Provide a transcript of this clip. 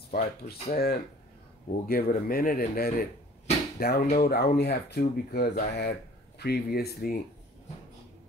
5%. We'll give it a minute and let it download. I only have two because I had previously.